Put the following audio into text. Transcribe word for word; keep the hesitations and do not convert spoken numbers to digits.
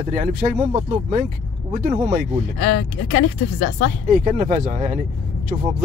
يعني بشيء مو مطلوب منك وبدون هو ما يقول لك. آه كأنك تفزع صح؟ اي كأنه فزعه، يعني تشوفه.